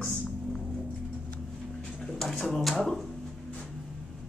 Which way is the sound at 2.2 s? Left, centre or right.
Centre.